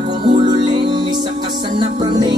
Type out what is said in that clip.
Kung ululing, isa ka sa napraning.